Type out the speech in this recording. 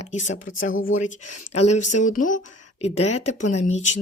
Іса про це говорить, але ви все одно йдете по наміченому.